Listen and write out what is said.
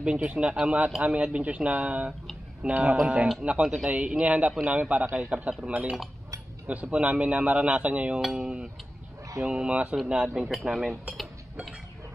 Adventures na aming adventures na Mga content. Na content ay inihanda po namin para kay Kabsat Romalyn. Gusto po namin na maranasan niya yung mga sunod na adventures namin.